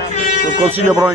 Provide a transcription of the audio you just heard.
Sul Consiglio.